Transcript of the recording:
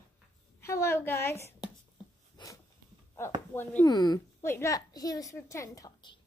Hello, guys. Oh, 1 minute. Wait, not he was pretend talking.